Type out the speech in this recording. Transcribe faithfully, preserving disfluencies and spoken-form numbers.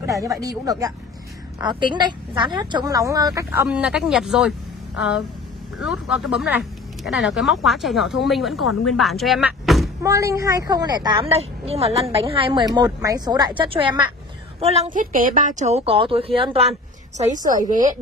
Cứ để như vậy đi cũng được ạ. À, kính đây, dán hết chống nóng, cách âm, cách nhiệt rồi. À, lút vào cái bấm này, cái này là cái móc khóa trẻ nhỏ thông minh vẫn còn nguyên bản cho em ạ. Morning hai không không tám đây, nhưng mà lăn bánh hai mười một, máy số đại chất cho em ạ. Vô lăng thiết kế ba chấu có túi khí an toàn, sấy sưởi ghế.